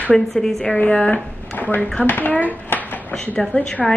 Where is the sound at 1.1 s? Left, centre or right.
Left.